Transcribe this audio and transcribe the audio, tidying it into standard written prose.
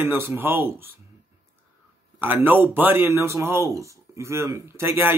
And them some hoes. I know Buddy and them some hoes. You feel me? Take it how